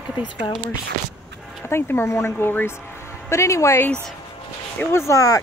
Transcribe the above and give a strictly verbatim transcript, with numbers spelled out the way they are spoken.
Look at these flowers. I think them are morning glories. But anyways, it was like